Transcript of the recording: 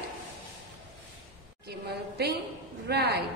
Camel पे ride.